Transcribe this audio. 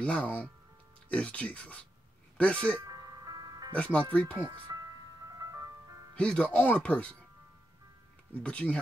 Rely on is Jesus. That's it. That's my 3 points. He's the only person. But you can have